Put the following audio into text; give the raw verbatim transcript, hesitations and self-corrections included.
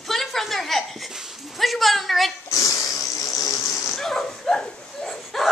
Put it from their head. Put your butt under it.